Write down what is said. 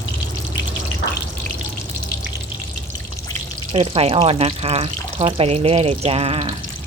เปิดไฟอ่อนนะคะ ทอดไปเรื่อยๆเลยจ้า